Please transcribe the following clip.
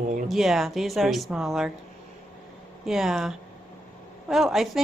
Yeah, these are smaller. Yeah. Well, I think.